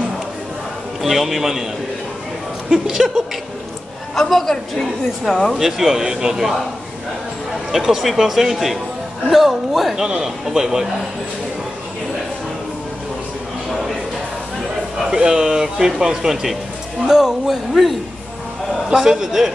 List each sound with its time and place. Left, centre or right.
1.0 s speech: centre
2.7 s speech: centre
4.1 s a woman's voice: centre
5.5 s speech: centre
7.7 s speech: centre
10.0 s speech: centre
15.0 s speech: right
18.9 s speech: centre